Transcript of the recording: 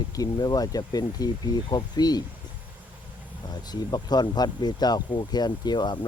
กินไม่ว่าจะเป็น TP Coffee สีบักทอนพัดเบต้าโคแคนเจลอาบ